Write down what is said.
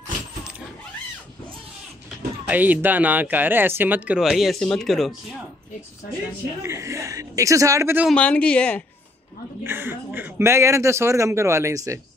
आई इतना ना कर, ऐसे मत करो आई, ऐसे मत करो। 160 पे तो वो मान गई है। मैं कह रहा हूँ 10 और कम करवा लें इससे।